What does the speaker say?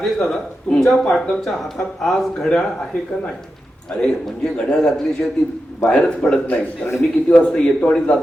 राजेश दादा, तुमच्या पार्टनरच्या हातात आज घड्याळ आहे का नाही? अरे, म्हणजे घड्याळ घातल्याशिवाय ती बाहेरच पडत नाही, कारण मी किती वाजता येतो आणि जातो.